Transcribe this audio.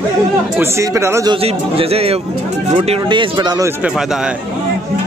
उस चीज़ पे डालो जो चीज़, जैसे रोटी रोटी है इस पे डालो, इस पे फायदा है।